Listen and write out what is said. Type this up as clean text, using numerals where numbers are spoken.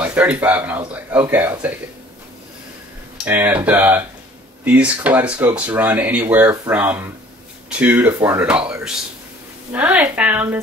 Like 35, and I was like, okay, I'll take it. And these kaleidoscopes run anywhere from $200 to $400. Now I found.